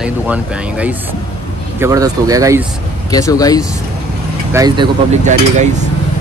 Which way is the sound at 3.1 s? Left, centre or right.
Centre.